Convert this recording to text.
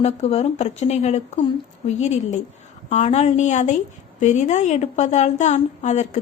உனக்கு வரும் பிரச்சனைகளுக்கும் உயிர் இல்லை. ஆனால் நீ அதை பெரிதாய் எடுப்பதால் தான் அதற்கு.